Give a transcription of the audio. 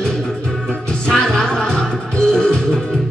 사랑은.